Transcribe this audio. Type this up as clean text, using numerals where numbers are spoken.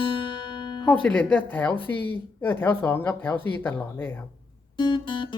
เฮาสิเล่นแต่แถว 4 แถว 2 กับแถว 4 ตลอดเลยครับ